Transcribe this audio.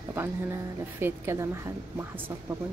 طبعا هنا لفيت كذا محل ما حصلت بابونج.